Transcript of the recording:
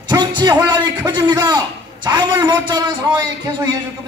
정치 혼란이 커집니다. 잠을 못 자는 상황이 계속 이어질 겁니다.